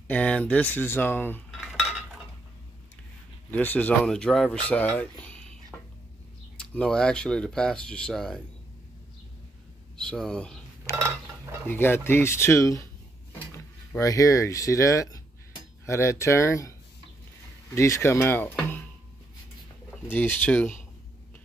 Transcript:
And this is on the driver's side. No, actually the passenger side. So you got these two right here. You see that? How that turn? These come out. These two.